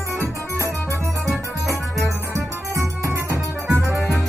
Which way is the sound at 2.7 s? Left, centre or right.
Right.